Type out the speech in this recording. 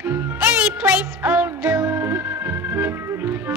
Any place will do.